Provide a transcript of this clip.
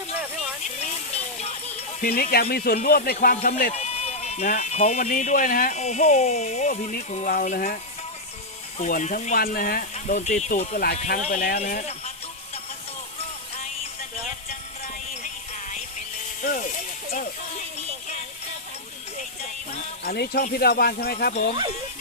พี่นิกอยากมีส่วนร่วมในความสำเร็จ นะฮะของวันนี้ด้วยนะฮะโอ้โห พี่นิกของเรานะฮะ ป่วนทั้งวันนะฮะโดนตีตูดก็หลายครั้งไปแล้วนะฮะ เออเออ อันนี้ช่องพี่ดาวันใช่ไหมครับผม